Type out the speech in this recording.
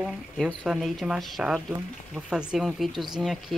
Eu sou a Neide Machado. Vou fazer um videozinho aqui.